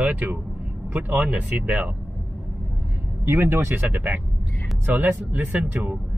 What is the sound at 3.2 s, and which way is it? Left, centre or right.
Speech, right.